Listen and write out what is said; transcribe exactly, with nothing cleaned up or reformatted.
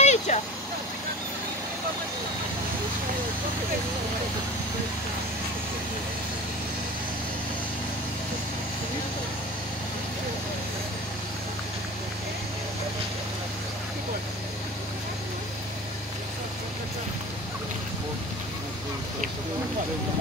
Aici!